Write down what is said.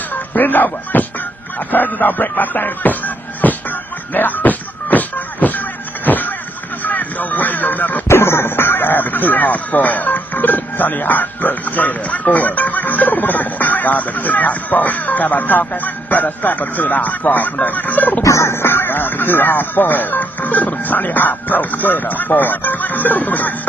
Bend over. I told you don't break my thing. Now. No way you'll never. I have a 2 hot 4. Tony Hawk Pro Skater 4. 5 6 hot 4. Have I talking? Better slap a 2 hot 4 from the 5 2 hot 4. Tony Hawk Pro Skater 4.